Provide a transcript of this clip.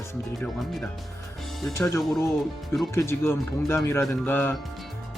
말씀드리려고 합니다. 1차적으로 이렇게 지금 봉담이라든가